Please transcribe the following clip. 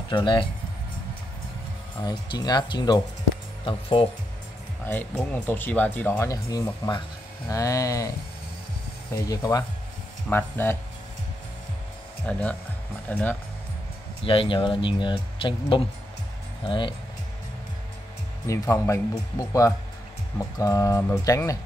Rờ le. Đấy, chính áp chính đồ tăng phô. Đấy, bốn con Toshiba chữ đỏ nha, nguyên mặt mạc. Đấy, về chưa các bác? Mặt đây, đây nữa, mặt đây nữa, dây nhựa là nhìn tranh bum. Đấy, niêm phong bằng bút mực màu trắng này.